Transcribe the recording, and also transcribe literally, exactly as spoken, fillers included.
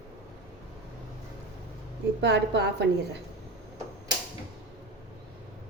இப்போ அடுப்பை ஆஃப் பண்ணிடுறேன்.